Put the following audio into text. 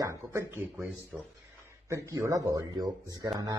Bianco. Perché questo? Perché io la voglio sgranare.